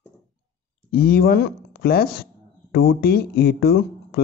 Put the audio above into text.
E1 plus 2T E2.